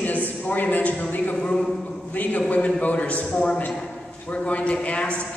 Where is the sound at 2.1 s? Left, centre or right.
Left.